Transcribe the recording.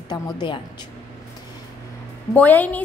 Necesitamos de ancho. Voy a iniciar.